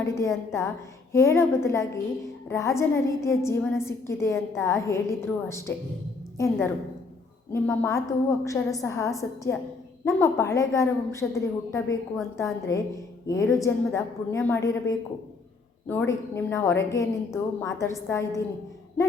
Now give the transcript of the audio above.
ಮಾಡಿದೆ ಅಂತ ಹೇಳೋ ಬದಲಾಗಿ ರಾಜನ ರೀತಿಯ ಜೀವನ ಸಿಕ್ಕಿದೆ ಅಂತ ಹೇಳಿದರು ಅಷ್ಟೆ ಎಂದರು. ನಿಮ್ಮ ಮಾತು ಅಕ್ಷರಶಃ ಸತ್ಯ. ನಮ್ಮ ಪಾಳೆಗಾರ ವಂಶದಲ್ಲಿ ಹುಟ್ಟಬೇಕು ಅಂತ ಅಂದರೆ 7 ಜನ್ಮದ ಪುಣ್ಯ ಮಾಡಿರಬೇಕು. ನೋಡಿ, ನಿಮ್ಮನ್ನ ಹೊರಗೆ ನಿಂತು ಮಾತಾಡಿಸ್ತಾ ಇದ್ದೀನಿ.